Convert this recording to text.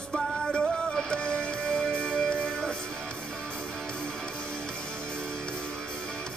Spider-Dance.